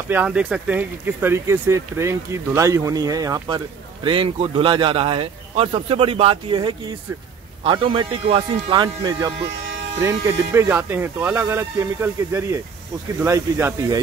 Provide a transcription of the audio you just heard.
आप यहाँ देख सकते हैं कि किस तरीके से ट्रेन की धुलाई होनी है। यहाँ पर ट्रेन को धुला जा रहा है और सबसे बड़ी बात यह है कि इस automatic washing plant में जब ट्रेन के डिब्बे जाते हैं तो अलग अलग केमिकल के जरिए उसकी धुलाई की जाती है।